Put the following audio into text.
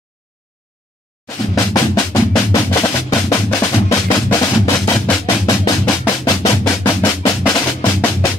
(no speech)